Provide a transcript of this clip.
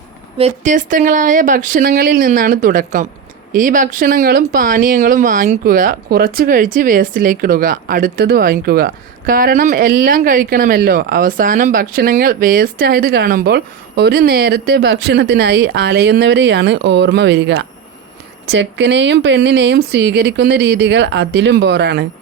വ്യത്യസ്തങ്ങളായ ഭക്ഷണങ്ങളിൽ നിന്നാണ് തുടക്കം. ഈ ഭക്ഷണങ്ങളും പാനീയങ്ങളും വാങ്ങിക്കുക, കുറച്ച് കഴിച്ച് വേസ്റ്റിലേക്കിടുക, അടുത്തത് വാങ്ങിക്കുക. കാരണം എല്ലാം കഴിക്കണമല്ലോ. അവസാനം ഭക്ഷണങ്ങൾ വേസ്റ്റായത് കാണുമ്പോൾ ഒരു നേരത്തെ ഭക്ഷണത്തിനായി അലയുന്നവരെയാണ് ഓർമ്മ വരിക. ചെക്കനെയും പെണ്ണിനെയും സ്വീകരിക്കുന്ന രീതികൾ അതിലും ബോറാണ്.